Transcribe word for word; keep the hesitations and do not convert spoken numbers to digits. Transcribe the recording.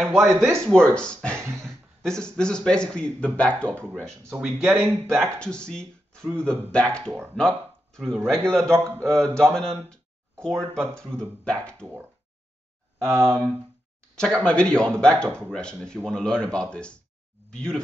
And why this works, this is, this is basically the backdoor progression. So we're getting back to C through the backdoor, not through the regular doc, uh, dominant chord, but through the backdoor. Um, check out my video on the backdoor progression if you want to learn about this beautiful.